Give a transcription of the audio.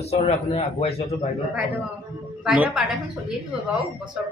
বছৰ আপুনি আগুৱাই যোৱাটো বাইদেউ। বাইদেউ পাৰ্লাৰখন চলিয়ে থাকিব বাৰু বছৰ।